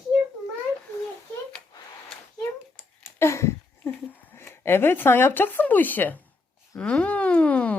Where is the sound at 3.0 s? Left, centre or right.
Left.